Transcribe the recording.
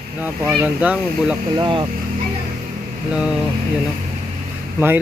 Napakagandang bulaklak. Hello, yun o. May